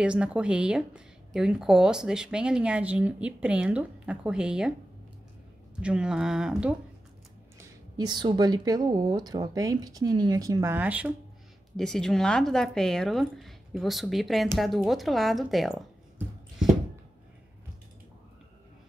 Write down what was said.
Preso na correia, eu encosto, deixo bem alinhadinho e prendo na correia de um lado e subo ali pelo outro, ó, bem pequenininho aqui embaixo. Desci de um lado da pérola e vou subir pra entrar do outro lado dela.